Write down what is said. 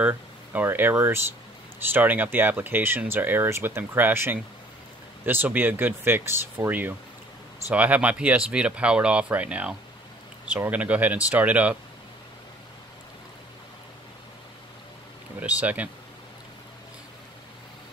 Or errors starting up the applications or errors with them crashing, this will be a good fix for you. So I have my PS Vita powered off right now. So we're going to go ahead and start it up. Give it a second.